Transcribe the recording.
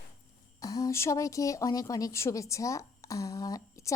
সবাইকে অনেক অনেক শুভেচ্ছা।